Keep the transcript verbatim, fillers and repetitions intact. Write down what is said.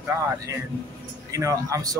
God. And, you know, I'm so